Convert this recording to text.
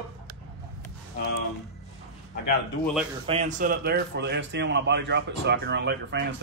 I got a dual electric fan set up there for the S10 when I body drop it, so I can run electric fans.